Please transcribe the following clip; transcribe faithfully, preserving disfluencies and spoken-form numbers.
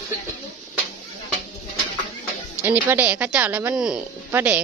อันนี้ปลาแดกเขาเจ้าแล้วมันปลาแดก